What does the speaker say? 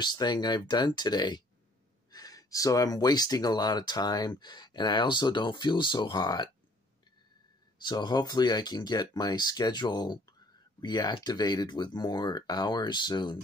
Thing I've done today. So I'm wasting a lot of time, and I also don't feel so hot. So hopefully I can get my schedule reactivated with more hours soon.